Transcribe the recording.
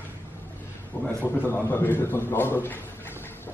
Wo man einfach miteinander redet und plaudert.